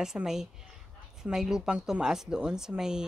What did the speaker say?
Sa may lupang tumaas doon sa may